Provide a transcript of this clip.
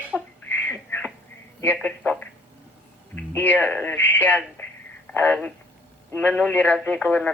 Якось так. І ще минулі рази, коли ми